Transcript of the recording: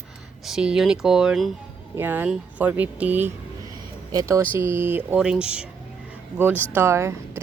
Si Unicorn, yan, 450. Ito si Orange Gold Star,